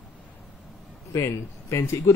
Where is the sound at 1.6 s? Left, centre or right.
Left.